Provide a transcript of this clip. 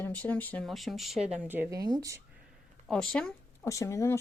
7, 7, 8, 7, 9, 8, 8, 1,